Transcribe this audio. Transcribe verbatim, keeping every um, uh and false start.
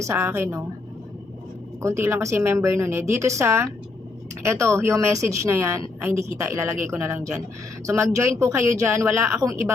Sa akin, no. Kunti lang kasi member nun eh. Dito sa, eto, yung message na yan, ay hindi kita, ilalagay ko na lang dyan. So, mag-join po kayo dyan. Wala akong iba.